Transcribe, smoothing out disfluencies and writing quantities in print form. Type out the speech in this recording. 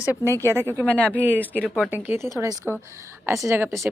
Shift नहीं किया था क्योंकि मैंने अभी इसकी रिपोर्टिंग की थी, थोड़ा इसको ऐसी जगह पे शिफ्ट।